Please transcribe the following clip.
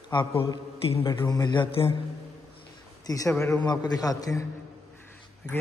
आपको 3 बेडरूम मिल जाते हैं। तीसरा बेडरूम आपको दिखाते हैं।